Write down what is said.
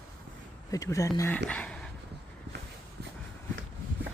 ไปดูด้านหน้า